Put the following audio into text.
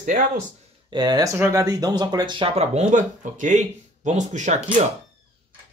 Externos. Essa jogada aí, damos uma colher de chá pra bomba, ok? Vamos puxar aqui, ó.